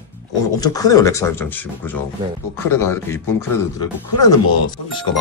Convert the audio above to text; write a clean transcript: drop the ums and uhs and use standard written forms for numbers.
엄청 크네요, 렉 사육장 치고, 그죠? 네. 또 크레가 이렇게 이쁜 크레도 들어있고, 크레는 뭐 선지씨가.